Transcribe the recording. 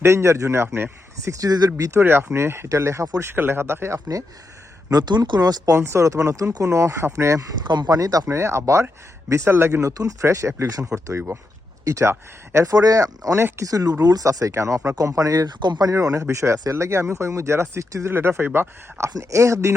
Danger জোনে আপনি। 60 ডেজের ভিতরে আপনি, এটা লেখা পরিষ্কার লেখা থাকে, আপনি নতুন কোনো স্পন্সর অথবা নতুন কোনো আপনি কোম্পানিত আপনি আবার ভিসার লাগি নতুন ফ্রেশ অ্যাপ্লিকেশন করতে হইব এটা। এরপরে অনেক কিছু রুলস আছে কেন আপনার কোম্পানির অনেক বিষয় আছে। এর লাগে আমি কইমু, যারা 60 ডেজের লেটার পাইবা, আপনি একদিন।